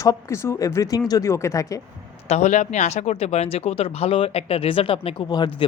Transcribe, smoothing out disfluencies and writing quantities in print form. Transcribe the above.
সব কিছু এভরিথিং যদি ওকে থাকে, তাহলে আপনি আশা করতে পারেন যে কবুতর ভালো একটা রেজাল্ট আপনাকে উপহার দিতে।